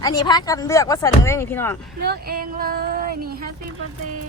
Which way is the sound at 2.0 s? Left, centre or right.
Right.